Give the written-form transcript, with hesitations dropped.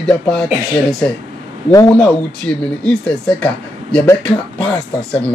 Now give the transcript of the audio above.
Paa kɛseɛ ne sɛ wo na wotie mi no, instead sɛ ka yɛbɛka past asɛm no.